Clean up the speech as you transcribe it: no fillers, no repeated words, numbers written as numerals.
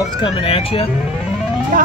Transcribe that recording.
Coming at you.